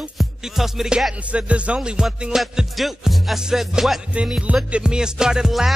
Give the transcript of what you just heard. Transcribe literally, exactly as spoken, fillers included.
He tossed me the gat and said there's only one thing left to do. I said what? Then he looked at me and started laughing.